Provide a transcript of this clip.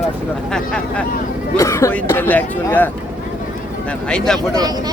గొంతు పోయింది తల్లి యాక్చువల్గా. అయిందా ఫోటో?